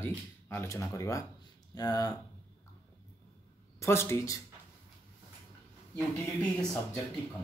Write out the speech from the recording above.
ଆଲୋଚନା କରିବା। First is utility is a subjective.